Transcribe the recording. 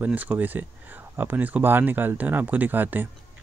अपन इसको वैसे अपन इसको बाहर निकालते हैं और आपको दिखाते हैं।